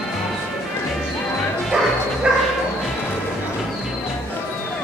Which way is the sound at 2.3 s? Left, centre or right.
Centre.